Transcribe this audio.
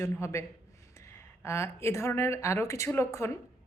হবে। এ ধরনের আরও কিছু লক্ষণ।